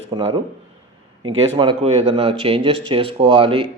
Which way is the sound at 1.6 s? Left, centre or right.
Right.